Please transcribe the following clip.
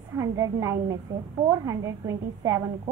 609 में से 427 को।